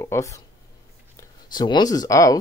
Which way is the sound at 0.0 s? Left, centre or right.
Centre.